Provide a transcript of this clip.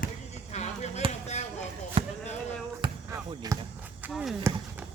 พูดดีนะ อืม